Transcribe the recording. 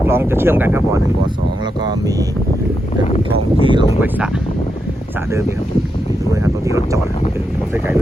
คลองจะเชื่อมกันครับบ่อ1บ่อ2แล้วก็มี คลองที่ลงไปสระเดิมนี่ครับด้วยครับตรงที่รถจอดครับเป็นบ่อไส้ไก่.